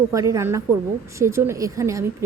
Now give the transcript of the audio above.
কুকারে রান্না করব, সেজন্য এখানে আমি।